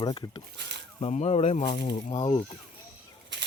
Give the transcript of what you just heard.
ഇവിടെ കിട്ടും. നമ്മളവിടെ മാവ് വെക്കും.